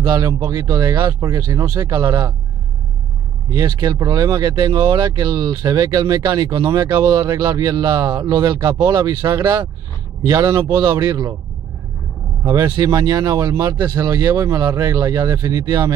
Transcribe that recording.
Darle un poquito de gas porque si no se calará. Y es que el problema que tengo ahora es que se ve que el mecánico no me acabó de arreglar bien lo del capó, la bisagra, y ahora no puedo abrirlo. A ver si mañana o el martes se lo llevo y me lo arregla ya definitivamente.